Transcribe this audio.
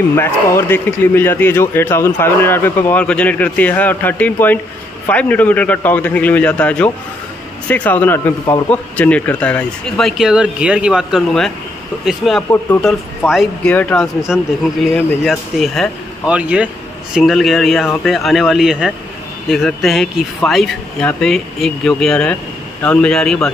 Max power देखने के लिए मिल जाती है जो 8500 RPM पर पावर को जनरेट करती है और 13.5 न्यूटन मीटर का टॉर्क देखने के लिए मिल जाता है जो 6000 RPM पर पावर को जनरेट करता है गाइस। इस बाइक की अगर गियर की बात कर लूँ मैं तो इसमें आपको total 5 gear transmission देखने के लिए मिल जाती है और ये सिंगल गियर यहाँ पे आने वाली है। देख सकते हैं कि 5 यहाँ पे एक जो गियर है डाउन में जा रही है, बाकी।